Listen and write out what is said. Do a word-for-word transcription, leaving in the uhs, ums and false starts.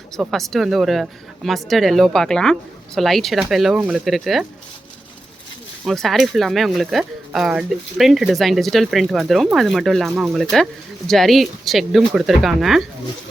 So first வந்து ஒரு mustard yellow பார்க்கலாம். So light shade of yellow உங்களுக்கு இருக்குது. உங்களுக்கு saree ஃபுல்லாமே உங்களுக்கு print design, digital print வந்துடும். அது மட்டும் இல்லாமல் உங்களுக்கு ஜரி செக்டும் கொடுத்துருக்காங்க.